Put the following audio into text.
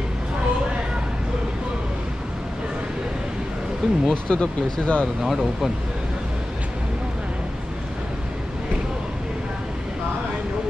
I think most of the places are not open.